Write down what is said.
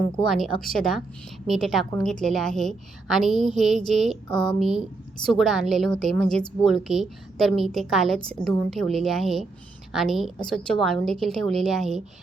कुंकू आणि अक्षदा मी इथे टाकून घेतलेले आहे. आणि हे जे मी सुगडं आणलेले होते म्हणजेच बोळके, तर मी ते कालच धुवून ठेवलेले आहे आणि स्वच्छ वाळून देखील ठेवलेले आहे.